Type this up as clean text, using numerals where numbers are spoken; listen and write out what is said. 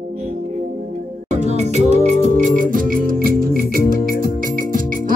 Ọ̀nà sórí.